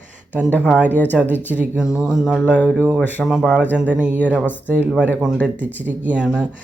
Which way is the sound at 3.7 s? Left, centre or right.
Right.